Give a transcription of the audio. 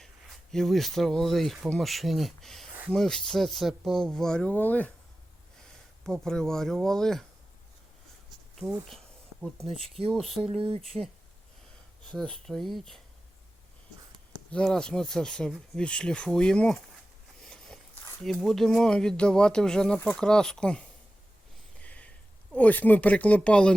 І виставили їх по машині. Ми все це поварювали, поприварювали. Тут кутнички усилюючі, все стоїть. Зараз ми це все відшліфуємо і будемо віддавати вже на покраску. Ось ми приклепали.